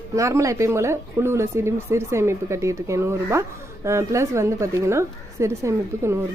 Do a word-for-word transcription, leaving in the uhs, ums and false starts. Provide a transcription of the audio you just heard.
நார்மலாக எப்பயும் போல் குழுவில் சிறு சிறு சேமிப்பு கட்டிகிட்டு இருக்கேன் நூறுரூபா. ப்ளஸ் வந்து பார்த்திங்கன்னா சிறு சேமிப்புக்கு நூறு.